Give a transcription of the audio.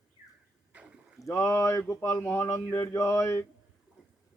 জয় Gopal মহানন্দের জয়।